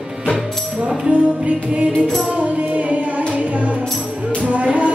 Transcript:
বটবৃক্ষের তলে আইলা ছায়া।